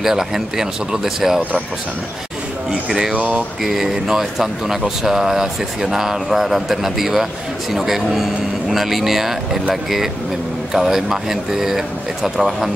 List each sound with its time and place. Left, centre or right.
0.0 s speech: centre
2.9 s speech: centre
3.2 s speech: right
3.6 s speech: centre
10.7 s speech: centre